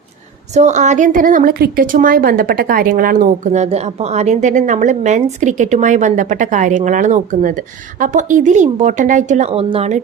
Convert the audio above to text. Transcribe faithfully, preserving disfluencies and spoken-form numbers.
So ആദ്യം തന്നെ നമ്മൾ ക്രിക്കറ്റുമായി ബന്ധപ്പെട്ട കാര്യങ്ങളാണ് നോക്കുന്നത്. അപ്പോൾ ആദ്യം തന്നെ നമ്മൾ മെൻസ് ക്രിക്കറ്റുമായി ബന്ധപ്പെട്ട കാര്യങ്ങളാണ് നോക്കുന്നത്. അപ്പോൾ ഇതിൽ ഇമ്പോർട്ടന്റ് ആയിട്ടുള്ള ഒന്നാണ്.